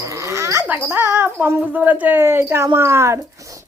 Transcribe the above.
দেখো না, পম বুঝতে পেরেছে এটা আমার।